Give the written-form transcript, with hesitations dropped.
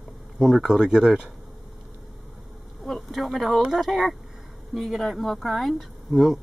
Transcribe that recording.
Wonder could I get out? Well, do you want me to hold it here? And you get out and walk round? No.